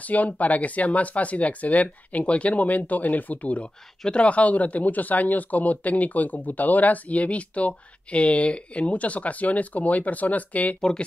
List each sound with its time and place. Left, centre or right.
0.0 s speech: left
10.8 s speech: centre